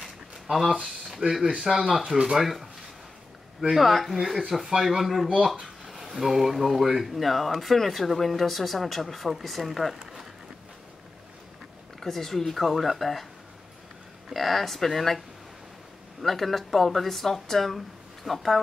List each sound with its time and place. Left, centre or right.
1.6 s speech: centre
2.0 s speech: right
2.3 s speech: centre
3.7 s speech: centre
12.0 s speech: centre
14.3 s speech: centre